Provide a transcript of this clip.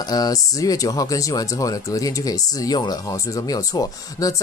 10月9号更新完之后呢，隔天就可以试用了哈，所以说没有错。那。